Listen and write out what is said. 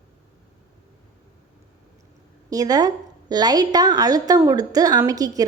இதை லைட்டாக அழுத்தம் கொடுத்து அமுக்கிக்கிறோம்.